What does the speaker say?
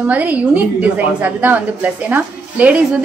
இந்த மாதிரி unique designs அதுதான் வந்து ப்ளஸ். ஏன்னா லேடிஸ் வந்து.